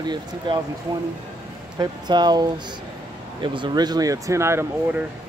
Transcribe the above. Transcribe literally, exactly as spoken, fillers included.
two thousand twenty. Paper towels. It was originally a ten item order.